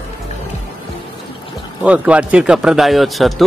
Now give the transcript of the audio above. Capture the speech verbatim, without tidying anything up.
Вот квартирка продается тут.